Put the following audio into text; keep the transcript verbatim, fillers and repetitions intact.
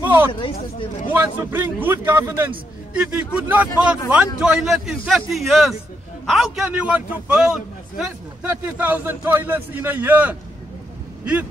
Who wants to bring good governance. If he could not build one toilet in thirty years, how can he want to build thirty thousand toilets in a year? He